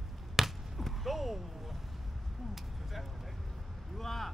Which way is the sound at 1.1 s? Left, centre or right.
Centre.